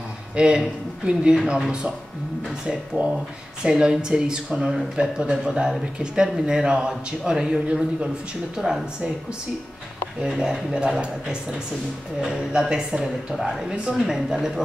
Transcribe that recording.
Quindi non lo so se lo inseriscono per poter votare, perché il termine era oggi. Ora io glielo dico all'ufficio elettorale, se è così le arriverà la tessera elettorale. Eventualmente alle prossime.